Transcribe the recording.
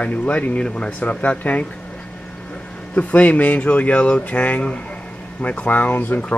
New lighting unit when I set up that tank. The Flame Angel, Yellow Tang, my clowns and